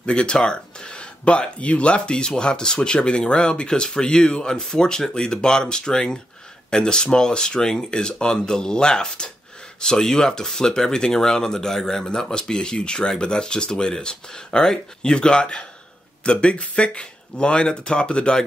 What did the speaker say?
the guitar. But you lefties will have to switch everything around because for you, unfortunately, the bottom string and the smallest string is on the left. So you have to flip everything around on the diagram, and that must be a huge drag, but that's just the way it is. All right, you've got the big thick line at the top of the diagram.